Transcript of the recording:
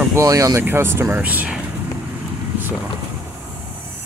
Blowing on the customers. So.